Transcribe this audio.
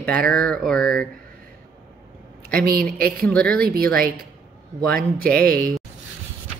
Better, or I mean, it can literally be like one day.